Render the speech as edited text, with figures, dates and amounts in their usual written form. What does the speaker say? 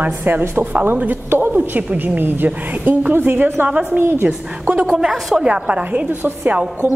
Marcelo, estou falando de todo tipo de mídia, inclusive as novas mídias. Quando eu começo a olhar para a rede social como